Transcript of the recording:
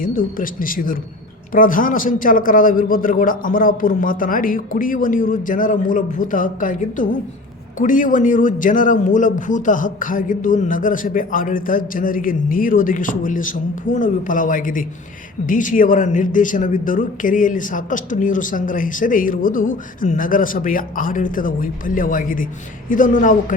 ಎಂದು ಪ್ರಶ್ನಿಸಿದರು. ಪ್ರಧಾನ ಸಂಚಾಲಕರಾದ ವೀರಭದ್ರಗೌಡ ಅಮರಾಪುರ್ ಮಾತನಾಡಿ, ಕುಡಿಯುವ ನೀರು ಜನರ ಮೂಲಭೂತ ಹಕ್ಕಾಗಿದ್ದು, ನಗರಸಭೆ ಆಡಳಿತ ಜನರಿಗೆ ನೀರೊದಗಿಸುವಲ್ಲಿ ಸಂಪೂರ್ಣ ವಿಫಲವಾಗಿದೆ. ಡಿಸಿಯವರ ನಿರ್ದೇಶನವಿದ್ದರೂ ಕೆರೆಯಲ್ಲಿ ಸಾಕಷ್ಟು ನೀರು ಸಂಗ್ರಹಿಸದೇ ಇರುವುದು ನಗರಸಭೆಯ ಆಡಳಿತದ ವೈಫಲ್ಯವಾಗಿದೆ. ಇದನ್ನು ನಾವು.